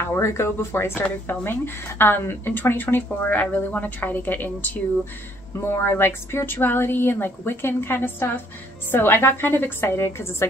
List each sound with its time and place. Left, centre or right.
0.0 s a woman's voice: left